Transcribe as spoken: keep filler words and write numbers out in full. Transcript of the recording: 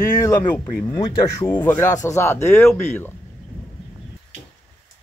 Bila, meu primo, muita chuva, graças a Deus, Bila.